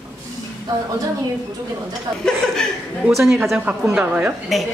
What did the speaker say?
원장님이 보조개는 언제까지? 오전이 가장 바쁜가 봐요? 네.